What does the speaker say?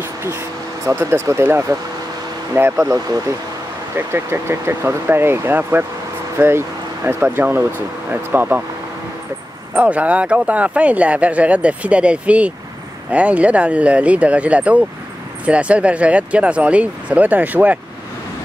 Pif. Ils sont tous de ce côté-là, en fait. Il n'y en avait pas de l'autre côté. Check, check, check, check, check. Ils sont tous pareils. Grand fouette, petite feuille, un spot jaune au-dessus. Un petit pompon. Oh, j'en rencontre enfin de la vergerette de Philadelphie. Hein, il est dans le livre de Roger Latour. C'est la seule vergerette qu'il y a dans son livre. Ça doit être un choix.